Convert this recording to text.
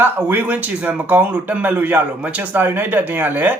အဝေးကွင်းခြေစွမ်းမကောင်းလို့သတ်မှတ်လို့ရလို့ Manchester United အသင်းကလည်း